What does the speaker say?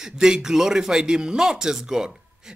They glorified him not as God.